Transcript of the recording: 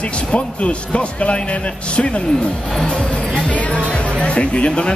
6, Pontus Koskelainen, Sweden. Thank you, gentlemen.